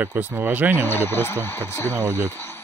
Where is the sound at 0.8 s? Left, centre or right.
Left.